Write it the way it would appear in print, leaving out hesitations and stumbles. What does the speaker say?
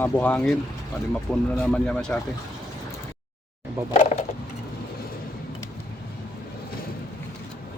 Buhangin. Pwede mapuno na naman yan sa atin. Ibaba.